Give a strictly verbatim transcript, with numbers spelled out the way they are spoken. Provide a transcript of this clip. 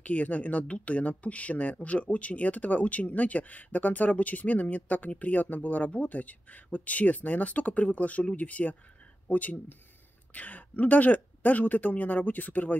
Такие, знаете, надутые, напыщенные. Уже очень, и от этого очень, знаете, до конца рабочей смены мне так неприятно было работать. Вот честно, я настолько привыкла, что люди все очень. Ну, даже, даже вот это у меня на работе супервайзер.